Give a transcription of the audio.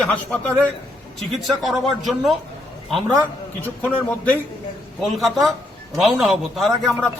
হাসপাতালে চিকিৎসা করাবার জন্য আমরা কিছুক্ষণের মধ্যেই কলকাতা রওনা হব। তার আগে আমরা।